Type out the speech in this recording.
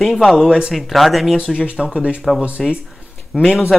Tem valor essa entrada, é a minha sugestão que eu deixo para vocês. Menos.